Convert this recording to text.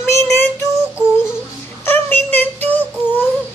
Aminatuku, Aminatuku.